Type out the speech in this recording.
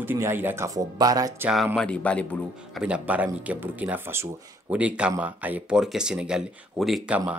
Poutine y'a yira k'a fɔ baara caman de b'ale bolo, a bɛna baara min kɛ Burkina Faso. O de kama a ye port kɛ Sénégal, o de kama.